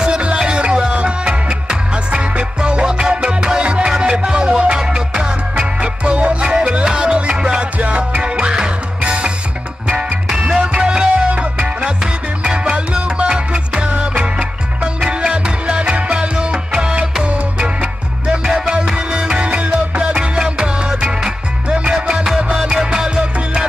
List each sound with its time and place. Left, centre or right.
0.0 s music: right
7.8 s music: right
8.2 s music: right